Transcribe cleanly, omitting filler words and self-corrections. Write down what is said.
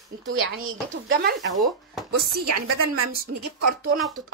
انتوا يعني جيتوا في جمل اهو. بصي يعني بدل ما مش نجيب كرتونة.